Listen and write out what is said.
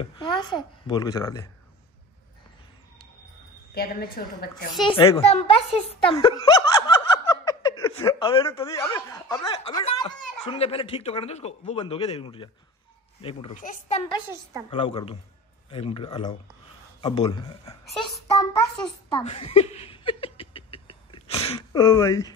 यहाँ से बोल के चला दे। क्या तो मैं छोटा बच्चा हूँ। सिस्टम पे सिस्टम। अबे रुक तो नहीं, अबे अबे अबे सुन ले पहले, ठीक तो करने दे उसको। वो बंद हो गया, एक मिनट जा, एक मिनट रुक। सिस्टम पे सिस्टम। अलाउ कर दूं, एक मिनट अलाउ। अब बोल। सिस्टम पे सिस्टम। ओ भाई।